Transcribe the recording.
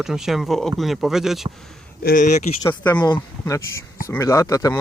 O czym chciałem ogólnie powiedzieć. Jakiś czas temu, znaczy w sumie lata temu.